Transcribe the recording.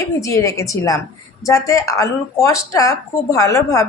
ভিজিয়ে রেখেছিলাম, যাতে আলুর কষটা খুব ভালোভাবে।